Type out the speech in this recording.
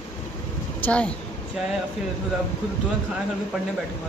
चाय चाय फिर थोड़ा खुद तुरंत खाना खा के पढ़ने बैठूंगा।